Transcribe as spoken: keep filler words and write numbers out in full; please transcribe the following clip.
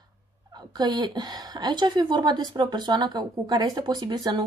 Că e, aici ar fi vorba despre o persoană cu care este posibil să nu